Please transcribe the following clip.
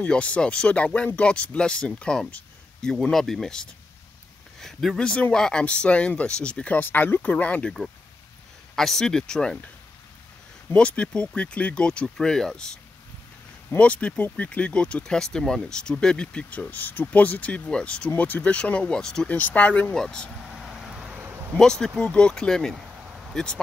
Yourself so that when God's blessing comes, you will not be missed. The reason why I'm saying this is because I look around the group, I see the trend. Most people quickly go to prayers. Most people quickly go to testimonies, to baby pictures, to positive words, to motivational words, to inspiring words. Most people go claiming, it's